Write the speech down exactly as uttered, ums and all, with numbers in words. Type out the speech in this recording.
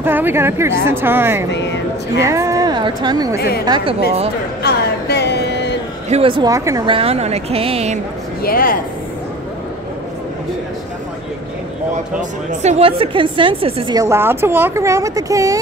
Glad we got up here just in time. Fantastic. Yeah, our timing was And impeccable. Mister Ivan. Who was walking around on a cane. Yes. So what's the consensus? Is he allowed to walk around with the cane?